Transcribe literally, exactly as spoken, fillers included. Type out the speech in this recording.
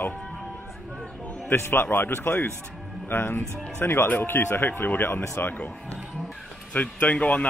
This flat ride was closed and it's only got a little queue, so hopefully we'll get on this cycle. So don't go on that.